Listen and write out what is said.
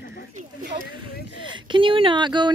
Can you not go